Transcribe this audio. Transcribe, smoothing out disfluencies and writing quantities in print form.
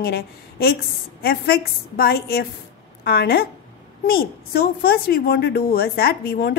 എങ്ങനെ? X F X by F ആണ് mean. So first we want to do is that we want to